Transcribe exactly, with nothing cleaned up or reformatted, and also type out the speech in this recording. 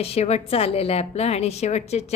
शेवटचं आलेलं आहे आपलं आणि शेवटचे.